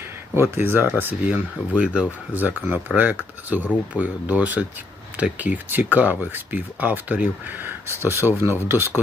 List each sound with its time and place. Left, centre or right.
0.3 s speech: right